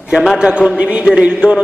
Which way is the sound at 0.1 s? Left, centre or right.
Centre.